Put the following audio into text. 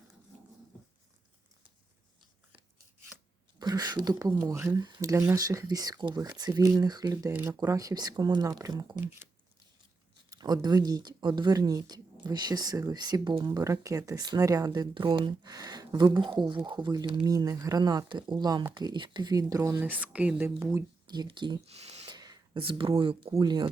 Прошу допомоги для наших військових, цивільних людей на Курахівському напрямку. Одведіть, одверніть вищі сили, всі бомби, ракети, снаряди, дрони, вибухову хвилю, міни, гранати, уламки, FPV-дрони, скиди, будь-які зброю, кулі.